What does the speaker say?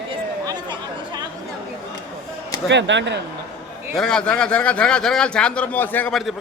జరగాలి జరగాలి జరగాలి జరగాలి జరగాలి. చాంద్రం సేకపడింది ఇప్పుడు.